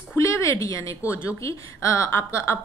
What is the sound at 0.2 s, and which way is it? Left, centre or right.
A woman's voice, left.